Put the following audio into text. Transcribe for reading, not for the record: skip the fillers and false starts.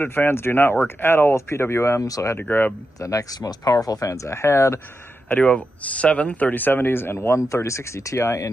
Fans do not work at all with PWM, so I had to grab the next most powerful fans I had. I do have 7 3070s and one 3060 Ti in